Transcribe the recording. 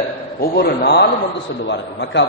ஒவ்வொரு நாளும் வந்து சொல்லுவார்கள். மக்கா.